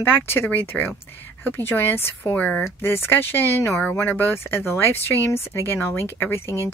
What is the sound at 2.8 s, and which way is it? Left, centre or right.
Speech, left.